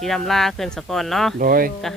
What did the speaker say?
สิลำลาขึ้นสะก่อนเนาะ โดย ก็